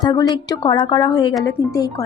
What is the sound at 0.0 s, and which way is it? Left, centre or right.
A woman's voice, centre.